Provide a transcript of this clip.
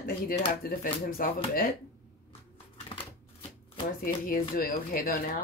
That he did have to defend himself a bit. I want to see if he is doing okay though now.